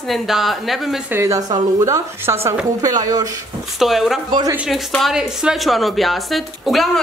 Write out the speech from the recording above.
Da ne bi mislili da sam luda, šta sam kupila još 100 eura božićnih stvari, sve ću vam objasnit. Uglavnom,